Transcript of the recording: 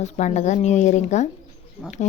పండగ, new year ఇంకా.